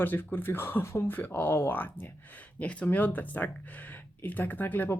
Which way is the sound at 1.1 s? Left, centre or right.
Left.